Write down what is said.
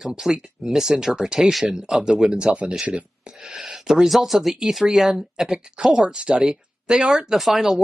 Complete misinterpretation of the Women's Health Initiative. The results of the E3N EPIC cohort study, they aren't the final